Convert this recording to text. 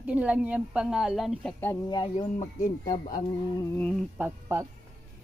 Akin lang yung pangalan sa kanya, yun makintab ang pakpak.